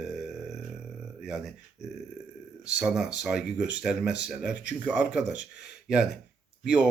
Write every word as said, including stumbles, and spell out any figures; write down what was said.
Yani e, sana saygı göstermezseler. Çünkü arkadaş yani bir